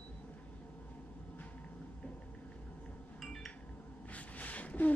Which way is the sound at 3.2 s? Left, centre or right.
Centre.